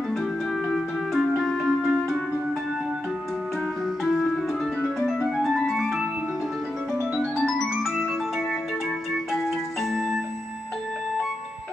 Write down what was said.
(no speech)